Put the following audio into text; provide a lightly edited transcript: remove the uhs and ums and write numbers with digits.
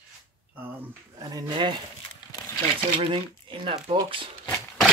And in there, that's everything in that box.